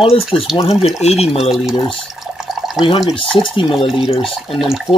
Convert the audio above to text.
Smallest is 180 milliliters, 360 milliliters, and then